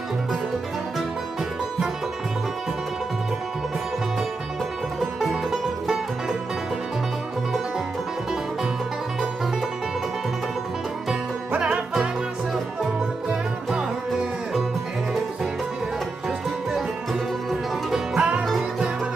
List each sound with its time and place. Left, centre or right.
5.2 s music: centre
11.5 s music: right
13.3 s music: centre
16.7 s music: centre